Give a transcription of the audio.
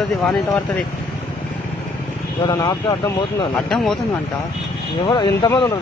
వాన ఎంత పడుతుంది? ఎవడన్నా ఆపితే అడ్డం పోతుందా? అడ్డం పోతుంది అంట. ఎవరు ఎంతమంది ఉన్నారు?